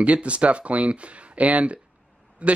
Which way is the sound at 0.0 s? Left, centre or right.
Right.